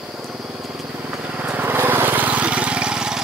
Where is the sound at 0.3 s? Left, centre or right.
Centre.